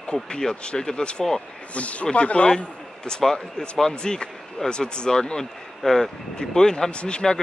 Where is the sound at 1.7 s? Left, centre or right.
Left; by 5.4 s centre.